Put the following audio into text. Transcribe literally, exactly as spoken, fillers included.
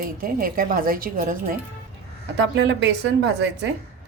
इथे हे काय भाजायची गरज नाही. आता आपल्याला बेसन भाजायचं आहे.